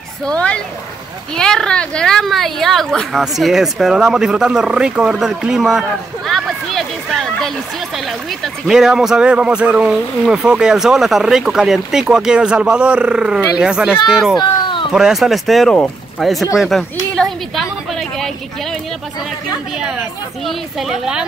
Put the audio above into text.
Sol, tierra, grama y agua. Así es, pero andamos disfrutando rico, ¿verdad? El clima. Ah, pues sí, aquí está deliciosa el agüita. Así que... Mire, vamos a ver, vamos a hacer un enfoque al sol, está rico, calientico aquí en El Salvador. Allá está el estero, por allá está el estero. Ahí se puede estar. Y los invitamos para que el que quiera venir a pasar aquí un día así, celebrando.